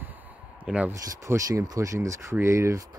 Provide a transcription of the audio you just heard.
And I was just pushing and pushing this creative